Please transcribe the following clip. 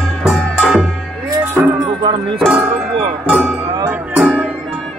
କଣ ମିସ୍ କରିଦେବୁ। ଆଉ।